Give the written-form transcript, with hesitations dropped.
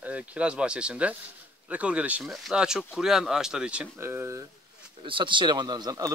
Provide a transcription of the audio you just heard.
Kiraz bahçesinde rekor gelişimi daha çok kuruyan ağaçları için satış elemanlarımızdan alıp.